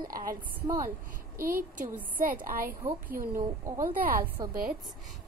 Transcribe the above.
And small. A to Z. I hope you know all the alphabets.